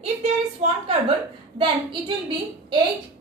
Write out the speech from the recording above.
If there is one carbon, then it will be 8.